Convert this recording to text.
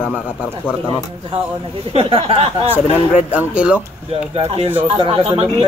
Makapakwarta mo. 700 ang kilo. Sa kilo, usa ka kasulok.